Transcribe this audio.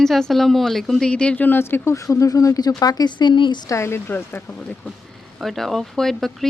আসসালামু আলাইকুম। তো ঈদের জন্য আজকে খুব সুন্দর সুন্দর কিছু পাকিস্তানি স্টাইলের ড্রেস দেখাবো। দেখুন, ওইটা অফ হোয়াইট বা ক্রিম।